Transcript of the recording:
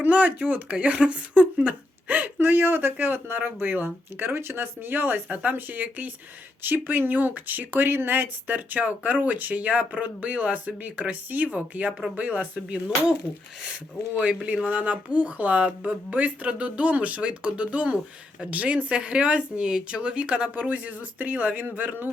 Дурна тітка, я розумна. Ну, я отаке от наробила. Коротше, насміялась, а там ще якийсь чи пеньок, чи корінець торчав. Коротше, я пробила собі кросівок, я пробила собі ногу. Ой, блін, вона напухла. Бистро додому, швидко додому. Джинси грязні. Чоловіка на порозі зустріла, він вернув.